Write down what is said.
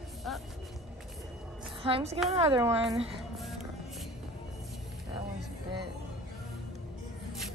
Time to get another one. That one's bit.